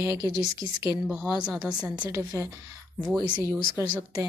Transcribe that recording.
है कि जिसकी स्किन बहुत ज़्यादा सेंसिटिव है वो इसे यूज़ कर सकते हैं।